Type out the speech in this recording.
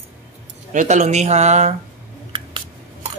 Ay, taloni ha.